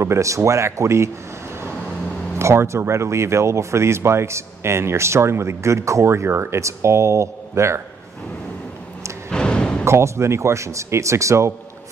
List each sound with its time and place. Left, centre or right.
0.0 s speech: right
2.3 s speech: right
9.3 s music: centre
9.8 s speech: right